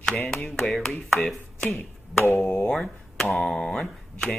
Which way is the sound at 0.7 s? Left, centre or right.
Centre.